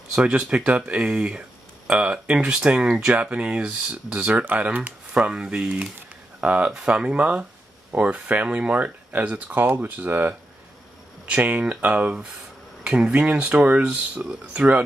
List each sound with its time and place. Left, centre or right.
0.1 s speech: centre